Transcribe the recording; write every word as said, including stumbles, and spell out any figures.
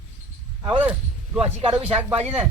આવો તો ડોસી કાઢો બી શાકભાજી ને.